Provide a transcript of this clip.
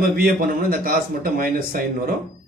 VA பண்ணோம்னா இந்த cos மட்டும் மைனஸ் சைன் வரும்.